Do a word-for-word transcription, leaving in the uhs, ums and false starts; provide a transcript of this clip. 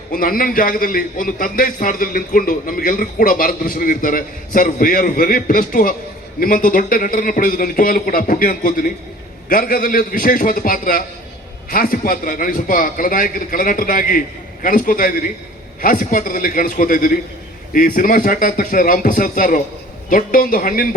ಒಂದು ಅಣ್ಣನ ಜಾಗದಲ್ಲಿ, ಒಂದು ತಂದೆ ಸ್ಥಾನದಲ್ಲಿ ನಿಂತ್ಕೊಂಡು ನಮಗೆಲ್ಲರಿಗೂ ಕೂಡ ಮಾರ್ಗದರ್ಶನ ನೀಡ್ತಾರೆ. Sir, we are very blessed to ನಿಮ್ಮಂಥ ದೊಡ್ಡ ನಟರನ್ನು ಪಡೆಯೋದು ನಾನು ನಿಜವಾಗ್ಲೂ ಕೂಡ ಪುಣ್ಯ ಅನ್ಕೋತೀನಿ. ಗಾರ್ಗದಲ್ಲಿ ಒಂದು ವಿಶೇಷವಾದ ಪಾತ್ರ, ಹಾಸ್ಯ ಪಾತ್ರ. ನನಗೆ ಸ್ವಲ್ಪ ಖಳನಾಯಕ, ಖಳನಟನಾಗಿ ಕಾಣಿಸ್ಕೋತಾ ಇದ್ದೀನಿ, ಹಾಸ್ಯ ಪಾತ್ರದಲ್ಲಿ ಕಾಣಿಸ್ಕೋತಾ ಇದ್ದೀನಿ. ಈ ಸಿನಿಮಾ ಸ್ಟಾರ್ಟ್ ಆದ ತಕ್ಷಣ ರಾಮ್ ಪ್ರಸಾದ್ ಸರ್ ದೊಡ್ಡ ಒಂದು ಹಣ್ಣಿನ.